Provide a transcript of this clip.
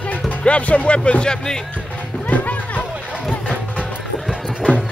Grab some weapons, Japanese.